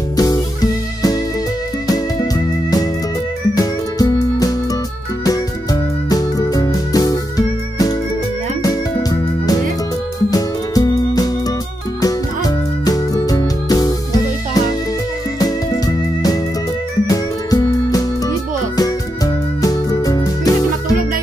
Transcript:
Yan. Okay. Na. Ito isa ha. Ibos. Pwede matulog.